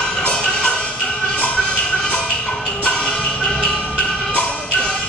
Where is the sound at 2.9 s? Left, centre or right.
Centre.